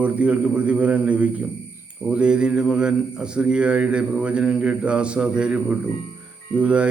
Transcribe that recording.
പ്രവൃത്തികൾക്ക് പ്രതിഫലം ലഭിക്കും. ഓദേദിന്റെ മകൻ അസറിയായുടെ പ്രവചനം കേട്ട് ആസാ ധൈര്യപ്പെട്ടു. യൂദാ.